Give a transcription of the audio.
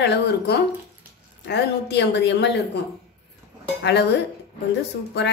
அளவு இருக்கும், அதாவது 150 ml இருக்கும் அளவு வந்து சூப்பராக.